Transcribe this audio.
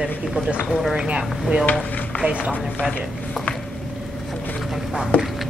Than people just ordering at will based on their budget. Something to think about.